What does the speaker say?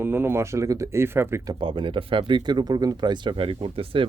অন্য অন্য মার্শালে কিন্তু এই ফ্যাব্রিকটা পাবেন। এটা ফ্যাব্রিকের উপর কিন্তু প্রাইসটা ভ্যারি করতেছে।